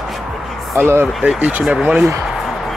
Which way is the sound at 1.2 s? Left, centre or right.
Right.